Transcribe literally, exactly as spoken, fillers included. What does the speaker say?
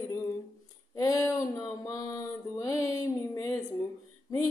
Eu não mando em mim mesmo, me.